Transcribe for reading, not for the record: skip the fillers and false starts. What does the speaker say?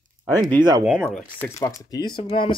I think these at Walmart were like $6 a piece, if I'm not